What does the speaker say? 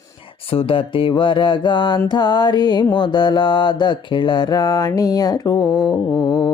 ಸುದತಿ ವರಗಾಂಧಾರಿ ಮೊದಲಾದ ಖಿಳರಾಣಿಯರು.